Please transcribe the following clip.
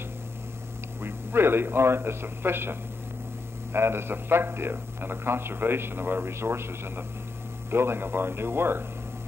We really aren't as efficient and as effective in the conservation of our resources in the building of our new work.